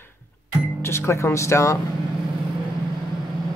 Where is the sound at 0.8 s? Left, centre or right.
Left.